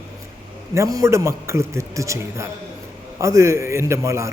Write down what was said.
നമ്മുടെ മക്കൾ തെറ്റ് ചെയ്താൽ അത് എന്റെ മകൾ.